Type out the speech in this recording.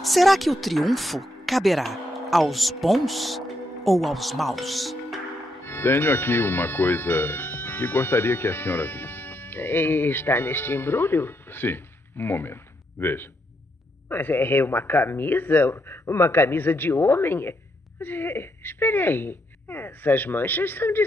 Será que o triunfo caberá aos bons ou aos maus? Tenho aqui uma coisa que gostaria que a senhora visse. Está neste embrulho? Sim, um momento. Veja. Mas é uma camisa de homem. Espere aí. Essas manchas são de